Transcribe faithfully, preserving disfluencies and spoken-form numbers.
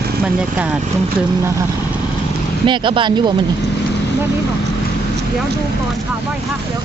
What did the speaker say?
บรรยากาศครึ้มๆนะคะ แม่กลับบ้านอยู่บ่มันนี่ วันนี้บอก เดี๋ยวดูก่อนค่ะไหว้พระเดี๋ยว